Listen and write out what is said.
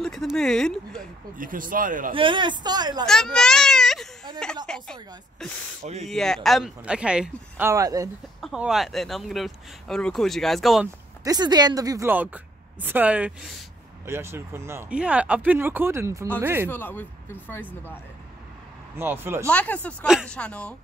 Look at the moon. You can start it like that. Yeah, start it like The that. moon! And then be like, oh, sorry guys. Oh, yeah, you can do that. Okay. All right then. All right then. I'm gonna record you guys. Go on. This is the end of your vlog. So. Are you actually recording now? Yeah, I've been recording from the moon. I just feel like we've been frozen about it. No, I feel like. Like and subscribe to the channel.